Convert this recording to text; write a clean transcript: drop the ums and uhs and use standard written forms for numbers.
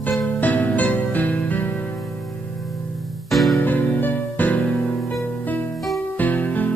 (no speech)